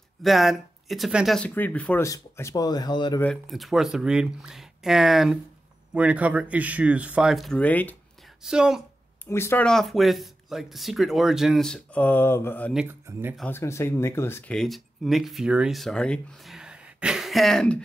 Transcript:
That it's a fantastic read. Before I spoil the hell out of it, it's worth the read. And we're going to cover issues 5 through 8. So we start off with like the secret origins of Nick, I was going to say Nicolas Cage, Nick Fury, sorry. And